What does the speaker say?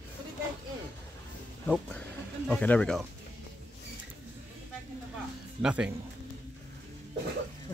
Put it back in. Oh, okay, there we go. Put it back in the box. Nothing.